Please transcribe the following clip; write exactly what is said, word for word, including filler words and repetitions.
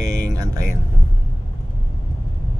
Antayin.